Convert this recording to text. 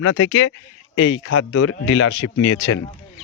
থেকে এই খাদ্যর ডিলারশিপ নিয়েছেন।